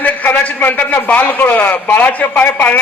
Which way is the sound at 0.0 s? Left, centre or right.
Left.